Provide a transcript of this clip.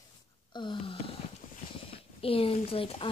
And like.